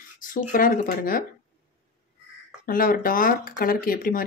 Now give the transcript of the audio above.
சூப்பராக இருக்குது பாருங்கள். நல்லா ஒரு டார்க் கலருக்கு எப்படி மாறி.